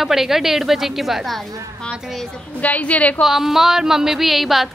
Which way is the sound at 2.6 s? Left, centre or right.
Left.